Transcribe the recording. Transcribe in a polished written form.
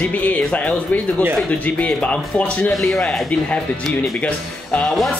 GB8. It's like I was ready to go straight to GB8, but unfortunately, right, I didn't have the G unit because once